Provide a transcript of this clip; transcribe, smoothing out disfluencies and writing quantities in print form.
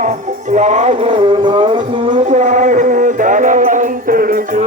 లాజరును చూశాడు, ధనవంతుడు.